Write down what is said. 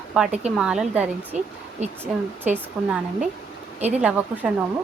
వాటికి మాలలు ధరించి చేసుకున్నానండి. ఇది లవకుశ నోము.